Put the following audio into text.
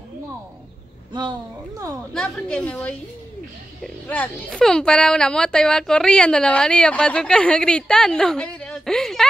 No, no, no. No, porque me voy rápido. Pum, para una moto y va corriendo la María para su casa gritando.